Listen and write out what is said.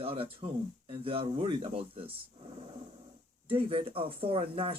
They are at home and they are worried about this. David, a foreign national.